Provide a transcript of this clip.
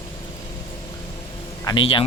อันนี้ยัง